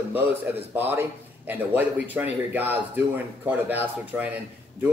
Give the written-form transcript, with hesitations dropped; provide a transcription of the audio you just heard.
The most of his body, and the way that we train here, guys, doing cardiovascular training, doing